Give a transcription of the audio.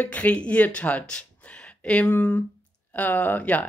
Kreiert hat. Ja,